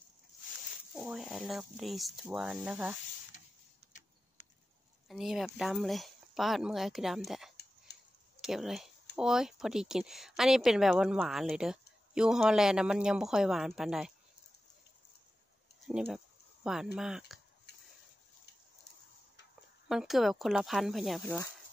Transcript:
โอ้ย I love this one นะคะ อันนี้แบบดำเลย ป๊าด มือไอ้คือดำแท้ เก็บเลย โอ้ย พอดีกิน อันนี้เป็นแบบหวานๆ เลยเด้อ อยู่ฮอลแลนด์นะมันยังบ่ค่อยหวานปานใด อันนี้แบบหวานมาก มันคือแบบคนละพันธุ์พ่อใหญ่เพิ่นว่า